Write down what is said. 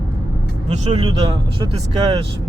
Ну що, Люда, що ти скажеш?